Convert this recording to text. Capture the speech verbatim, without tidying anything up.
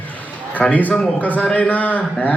కనీసం ఒక్కసారైనా.